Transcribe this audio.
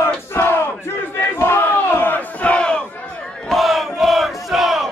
Song! Tuesday's one more song! One more song!